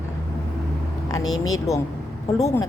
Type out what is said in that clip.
อันนี้มีดหลวงพ่อลุงนะ